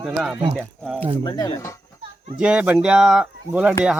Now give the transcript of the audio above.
ना बंड्या, जे बंड्या बोलाडे.